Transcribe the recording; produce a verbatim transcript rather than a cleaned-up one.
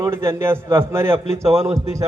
ज्यांनी असणारी आपली चव्हाण वस्ती शाळा.